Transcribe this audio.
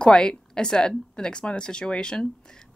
Quite, I said, then explained the situation.